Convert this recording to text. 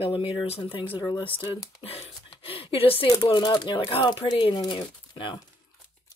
Millimeters and things that are listed. You just see it blown up and you're like, oh, pretty, and then you know.